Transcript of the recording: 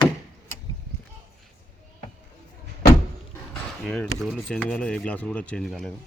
ఏ డోర్లు చేంజ్ కాలేదు, ఏ గ్లాసులు కూడా చేంజ్ కాలేదు.